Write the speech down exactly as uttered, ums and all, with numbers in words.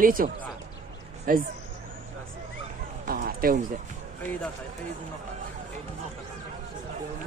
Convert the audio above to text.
ليتو هز. آه عطيهم مزيان. قيد أخي، قيد النقط، قيد النقط.